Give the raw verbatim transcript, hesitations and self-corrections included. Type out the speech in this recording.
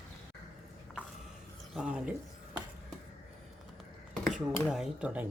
പാല് ചൂടായി തുടങ്ങി.